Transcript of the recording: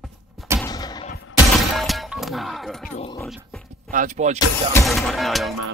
Oh my god. Hodgepodge, get down here right now, young man.